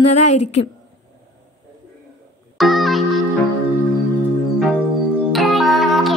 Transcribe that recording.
ന്നതായിരിക്കും.